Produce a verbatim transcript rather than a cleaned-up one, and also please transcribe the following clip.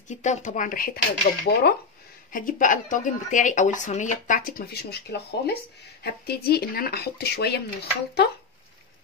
جدا، طبعا ريحتها جبارة. هجيب بقى الطاجن بتاعي أو الصينية بتاعتك، مفيش مشكلة خالص. هبتدي ان أنا أحط شوية من الخلطة.